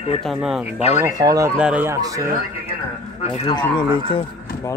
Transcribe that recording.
O'taman. Balon holatlari yaxshi. Ozgina, lekin.